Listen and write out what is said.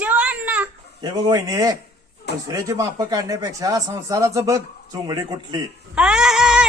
जेवण ना. हे बघ वहिनी, दुसऱ्याची माप काढण्यापेक्षा संसाराचं बघ, चुंगडी कुठली. हा.